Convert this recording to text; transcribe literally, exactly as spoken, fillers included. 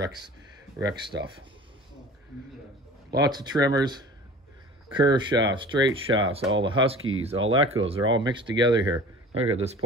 Rex, Rex stuff. Lots of trimmers, curve shafts, straight shafts, all the Huskies, all Echoes, they're all mixed together here. Look at this.